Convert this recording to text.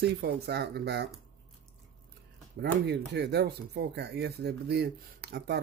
See folks out and about. But I'm here to tell you, there was some folk out yesterday, but then I thought